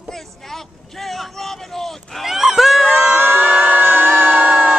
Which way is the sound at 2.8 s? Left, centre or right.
Right.